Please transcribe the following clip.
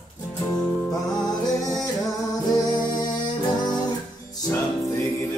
Something in